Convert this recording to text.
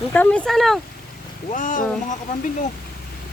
Ang tamis ano? Wow, mga kaparmbin oh.